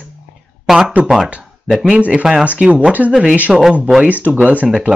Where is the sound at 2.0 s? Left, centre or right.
Right.